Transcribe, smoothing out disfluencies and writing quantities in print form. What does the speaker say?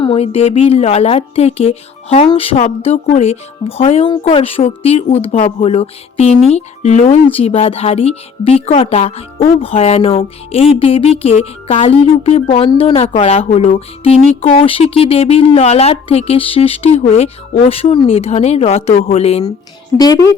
সময় দেবীর ললাট থেকে হং শব্দ করে ভয়ঙ্কর শক্তির উদ্ভব হলো। তিনি লোল জিবাধারী, বিকটা ও ভয়ানক। এই দেবীকে কালীরূপে বন্দনা করা হলো। তিনি কৌশিকী দেবীর ললাট থেকে সৃষ্টি হয়ে অসুর নিধনে রত হলেন। দেবীর